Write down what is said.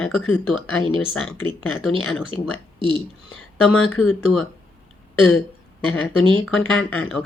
ก็คือตัว I ในภาษาอังกฤษนะตัวนี้อ่านออกเสียงว่า E ต่อมาคือตัว เอนะคะตัวนี้ค่อนข้างอ่านออก